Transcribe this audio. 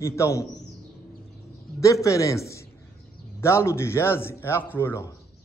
Então, diferença da Loddigesii é a flor, ó.